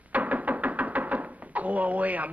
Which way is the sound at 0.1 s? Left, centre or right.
Right.